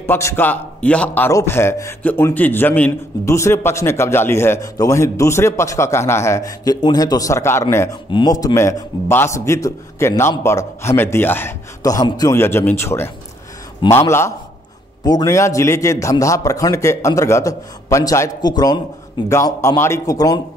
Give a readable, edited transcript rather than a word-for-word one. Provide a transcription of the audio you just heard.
पक्ष का यह आरोप है कि उनकी जमीन दूसरे पक्ष ने कब्जा ली है, तो वहीं दूसरे पक्ष का कहना है कि उन्हें तो सरकार ने मुफ्त में बासगीत के नाम पर हमें दिया है, तो हम क्यों यह जमीन छोड़ें। मामला पूर्णिया जिले के धमदाहा प्रखंड के अंतर्गत पंचायत कुकरौन गांव अमारी कुकरौन।